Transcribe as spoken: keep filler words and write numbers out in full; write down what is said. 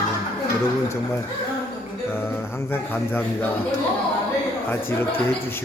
여러분 정말 어, 항상 감사합니다. 같이 이렇게 해주시고.